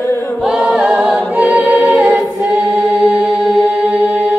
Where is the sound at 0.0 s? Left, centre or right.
Left.